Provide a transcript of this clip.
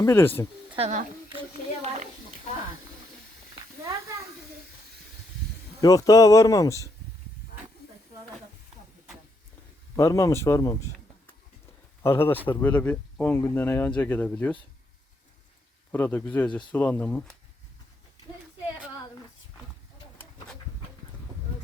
Bilirsin. Tamam. Nereden bileyim? Yok, daha varmamış. Varmamış, varmamış. Arkadaşlar, böyle bir 10 günden anca gelebiliyoruz. Burada güzelce sulandı mı? Şeye varmış.